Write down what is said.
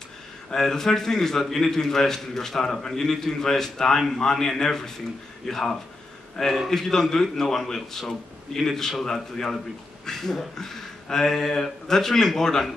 The third thing is that you need to invest in your startup, and you need to invest time, money, and everything you have. If you don't do it, no one will. So you need to show that to the other people. That's really important.